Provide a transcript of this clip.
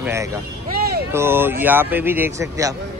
में आएगा। तो यहाँ पे भी देख सकते हैं आप।